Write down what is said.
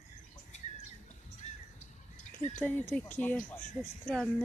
Какие-то они такие все странные.